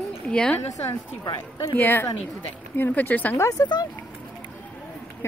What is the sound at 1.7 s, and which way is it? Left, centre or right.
Speech, left.